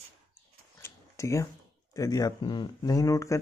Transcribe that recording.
ठीक है, यदि आप नहीं नोट कर।